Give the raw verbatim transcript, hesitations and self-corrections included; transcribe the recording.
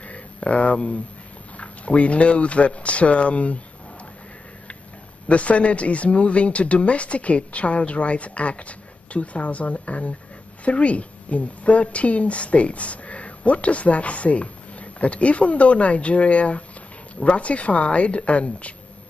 Um, we know that um, the Senate is moving to domesticate Child Rights Act two thousand three in thirteen states. What does that say? That even though Nigeria ratified and